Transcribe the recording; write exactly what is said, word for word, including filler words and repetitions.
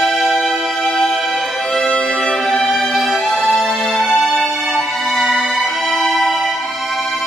(no speech)